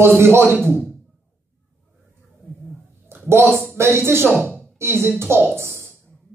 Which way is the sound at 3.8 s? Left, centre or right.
Right.